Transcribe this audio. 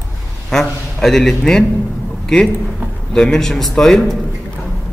ها، ادي الاثنين. Okay، dimension style.